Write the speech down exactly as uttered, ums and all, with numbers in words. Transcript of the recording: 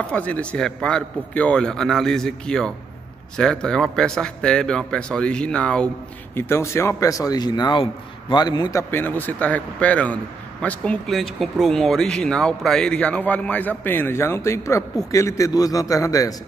Fazendo esse reparo porque, olha, analise aqui, ó, certo? É uma peça Arteb, é uma peça original. Então, se é uma peça original, vale muito a pena você tá recuperando. Mas como o cliente comprou uma original, para ele já não vale mais a pena, já não tem pra, por que ele ter duas lanternas dessa.